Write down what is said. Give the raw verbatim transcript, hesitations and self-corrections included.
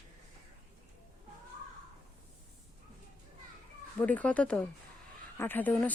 Body কত তোর? আট হাতে।